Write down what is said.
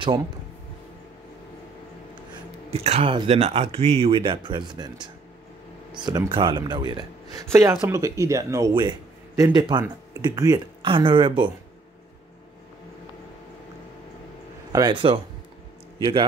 Trump. Because dem nuh agree with that president. So dem call him that way deh. So yuh have some likkle idiot now weh dem deh pon the great honorable. Alright, so yuh got